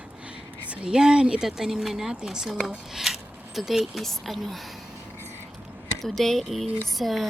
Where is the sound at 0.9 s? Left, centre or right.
Centre.